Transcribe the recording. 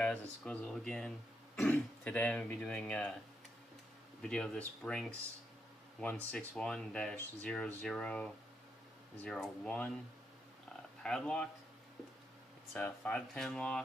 Guys, it's Squizzle again. Today I'm going to be doing a video of this Brinks 161-0001 padlock. It's a 5-pin lock.